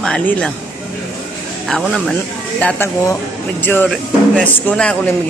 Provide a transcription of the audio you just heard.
Mali la. Aku naman, datang ku, medyo rest ku na, aku na.